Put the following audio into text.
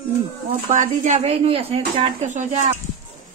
ও বাদি যাবে নই, আসে चाट के सो जा।